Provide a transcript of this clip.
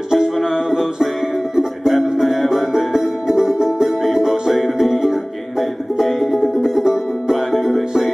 It's just one of those things, it happens now and then. The people say to me again and again, why do they say